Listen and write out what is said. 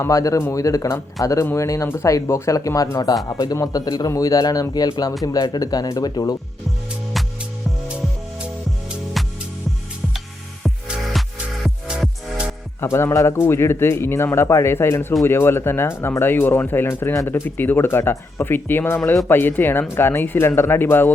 ആദ്യം റിമൂവ് ചെയ്തെടുക്കണം. അത് റിമൂവ് ചെയ്യണമെങ്കിൽ നമുക്ക് സൈഡ് ബോക്സ് ഇളക്കി മാറ്റണം കേട്ടോ. അപ്പോൾ ഇത് മൊത്തത്തിൽ റിമൂവ് ചെയ്താലാണ് നമുക്ക് എൽ ക്ലാമ്പ് സിമ്പിളായിട്ട് എടുക്കാനായിട്ട് പറ്റുള്ളൂ. അപ്പോൾ നമ്മളതൊക്കെ ഊരിയെടുത്ത് ഇനി നമ്മുടെ പഴയ സൈലൻസർ ഊരിയ പോലെ തന്നെ നമ്മുടെ യൂറോൺ സൈലൻസറിനകത്തിട്ട് ഫിറ്റ് ചെയ്ത് കൊടുക്കാം കേട്ടോ. അപ്പോൾ ഫിറ്റ് ചെയ്യുമ്പോൾ നമ്മൾ പയ്യെ ചെയ്യണം, കാരണം ഈ സിലിണ്ടറിന്റെ അടിഭാഗം.